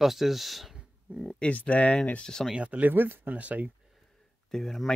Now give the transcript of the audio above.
Busters is there, and it's just something you have to live with unless they do an